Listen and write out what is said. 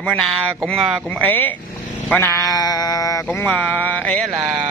Bữa nay cũng ế, bữa nay cũng ế là.